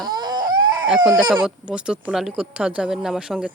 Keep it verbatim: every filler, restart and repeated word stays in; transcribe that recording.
এখন দেখাবো প্রস্তুত প্রণালী, কোথাও যাবেন না, আমার সঙ্গে।